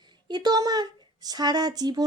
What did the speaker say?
এ তো আমার সারা জীবন।